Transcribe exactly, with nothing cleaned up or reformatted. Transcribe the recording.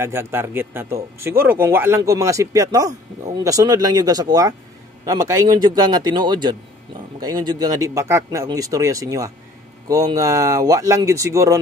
Daghag target na to. Siguro kung wa lang ko mga sipyat, no? Kung gasunod lang yung sa kuha, na makaingon jud ka nga tinuod jud, no? Makaingon jud ka nga di bakak na akong istorya sa inyo, ah. Kung uh, wa lang jud siguro.